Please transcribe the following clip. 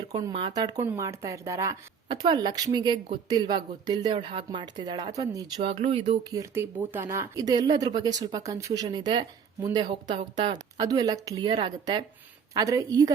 ಸೇರ್ಕೊಂಡು ಮಾತಾಡ್ಕೊಂಡು ಮಾಡ್ತಾ ಇದ್ದಾರಾ, ಅಥವಾ ಲಕ್ಷ್ಮಿಗೆ ಗೊತ್ತಿಲ್ವಾ, ಗೊತ್ತಿಲ್ಲದೆ ಅವಳು ಹಾಗೆ ಮಾಡ್ತಿದ್ದಾಳ, ಅಥವಾ ನಿಜವಾಗ್ಲೂ ಇದು ಕೀರ್ತಿ ಭೂತಾನ, ಇದೆಲ್ಲದ್ರ ಬಗ್ಗೆ ಸ್ವಲ್ಪ ಕನ್ಫ್ಯೂಷನ್ ಇದೆ. ಮುಂದೆ ಹೋಗ್ತಾ ಹೋಗ್ತಾ ಅದು ಎಲ್ಲ ಕ್ಲಿಯರ್ ಆಗುತ್ತೆ. ಆದ್ರೆ ಈಗ.